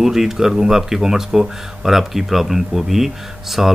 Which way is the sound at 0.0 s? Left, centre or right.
Centre.